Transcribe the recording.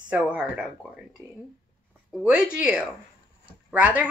So hard on quarantine. Would you rather